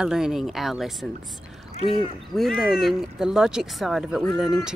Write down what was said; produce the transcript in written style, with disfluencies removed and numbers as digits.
Learning our lessons. We're learning the logic side of it. We're learning to